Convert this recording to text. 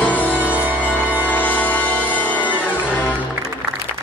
(no speech)